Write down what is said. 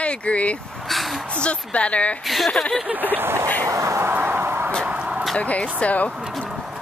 I agree. It's just better. Okay, so.